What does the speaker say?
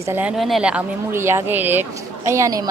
ဇာတ်လမ်းတွဲနဲ့လည်းအောင်မြင်မှုတွေရခဲ့တယ်။အဲ့ရနေ။